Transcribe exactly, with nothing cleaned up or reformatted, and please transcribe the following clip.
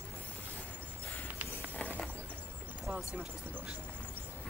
Hvala svima što ste došli.